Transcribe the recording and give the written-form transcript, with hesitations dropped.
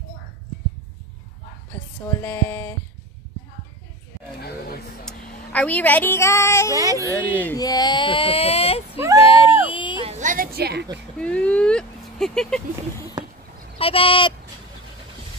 Pozole. Are we ready, guys? Ready. Yes, we ready. My leather jack. Hi, Beth.